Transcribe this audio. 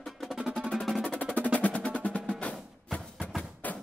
(no speech)